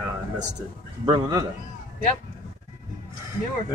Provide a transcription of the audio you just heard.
I missed it. Berlinetta. Yep. Newer.